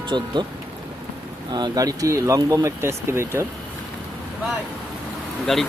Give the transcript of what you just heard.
14। গাড়িটি long bomb একটা excavator. গাড়ি।